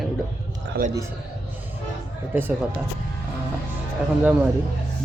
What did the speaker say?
হালাই দিছে, এটা হচ্ছে কথা। এখন যাবো আর।